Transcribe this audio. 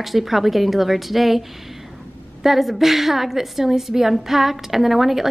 Actually probably getting delivered today. That is a bag that still needs to be unpacked, and then I want to get